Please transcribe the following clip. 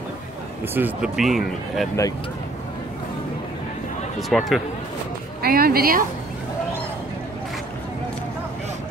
This is the Bean at night. Let's walk through. Are you on video?